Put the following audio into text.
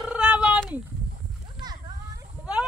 روانی.